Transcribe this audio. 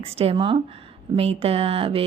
Next ఏమో మిగతా.